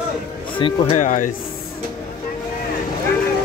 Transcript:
R$5.